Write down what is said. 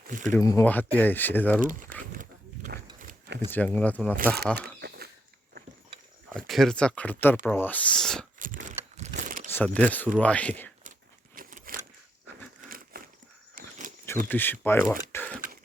इकडे वाहते आहे शेजारून. जंगलातून आता हा अखेरचा खडतर प्रवास सध्या सुरू आहे. छोटीशी पायवाट.